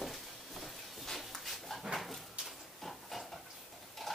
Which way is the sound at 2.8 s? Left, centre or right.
Centre.